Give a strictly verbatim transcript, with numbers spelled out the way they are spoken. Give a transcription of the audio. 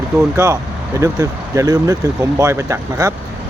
ตูนก็อย่านึกถึงอย่าลืมนึกถึงผมบอยประจักษ์นะครับ